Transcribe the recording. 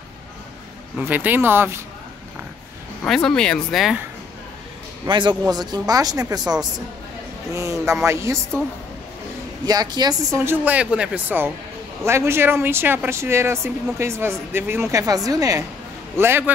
99. Mais ou menos, né? Mais algumas aqui embaixo, né, pessoal? Tem da Maisto. E aqui é a seção de Lego, né, pessoal? Lego geralmente a prateleira sempre nunca é vazio, né? Lego é